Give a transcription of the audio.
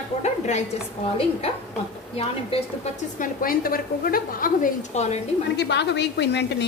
కూడా డ్రై చేసుకోవాలి. ఇంకా మొత్తం ఈ ఆనియన్ పేస్ట్ పచ్చి స్మెల్ పోయేంత వరకు కూడా బాగా వేయించుకోవాలండి. మనకి బాగా వేగిపోయిన వెంటనే.